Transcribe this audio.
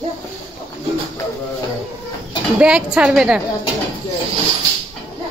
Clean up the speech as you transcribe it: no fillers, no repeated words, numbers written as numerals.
Bag ছাড়বে না।